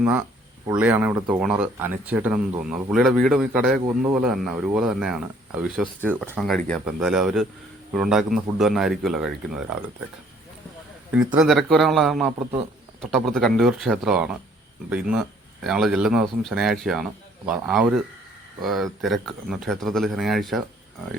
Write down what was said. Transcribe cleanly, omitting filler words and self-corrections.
പുള്ളിയാണ് ഇവിടുത്തെ ഓണർ, അനുച്ചേട്ടനെന്ന് തോന്നുന്നു. അപ്പോൾ പുള്ളിയുടെ വീടും ഈ കടയൊക്കെ ഒന്നുപോലെ തന്നെ, ഒരുപോലെ തന്നെയാണ്. അത് വിശ്വസിച്ച് ഭക്ഷണം കഴിക്കുക. അപ്പോൾ എന്തായാലും അവർ ഇവിടെ ഉണ്ടാക്കുന്ന ഫുഡ് തന്നെ ആയിരിക്കുമല്ലോ കഴിക്കുന്നത് രാവിലത്തേക്ക്. പിന്നെ ഇത്രയും തിരക്ക് വരാനുള്ള കാരണം തൊട്ടപ്പുറത്ത് കണ്ടിയൂർ ക്ഷേത്രമാണ്. അപ്പോൾ ഇന്ന് ഞങ്ങൾ ചെല്ലുന്ന ദിവസം ശനിയാഴ്ചയാണ്. അപ്പോൾ ആ ഒരു തിരക്ക് ക്ഷേത്രത്തിൽ ശനിയാഴ്ച.